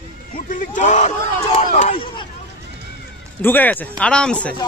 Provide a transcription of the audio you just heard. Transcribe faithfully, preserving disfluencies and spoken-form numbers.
ঢুকে গেছে আরামসে।